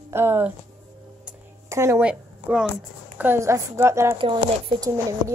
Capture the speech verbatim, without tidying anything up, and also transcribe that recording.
Uh, kind of went wrong because I forgot that I can only make fifteen minute videos.